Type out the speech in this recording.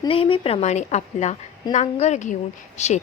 नेहमीप्रमाणे आपला नांगर घेऊन शेतात.